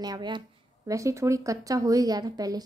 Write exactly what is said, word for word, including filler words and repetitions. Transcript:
अब यार, वैसे ही थोड़ी कच्चा हो ही गया था पहले से।